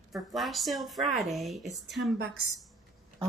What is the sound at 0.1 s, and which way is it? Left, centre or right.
Speech, centre.